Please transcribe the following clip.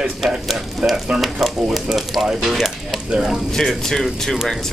Guys pack that thermocouple with the fiber up there. Two rings.